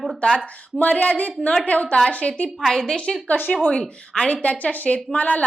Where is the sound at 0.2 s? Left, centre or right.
Left.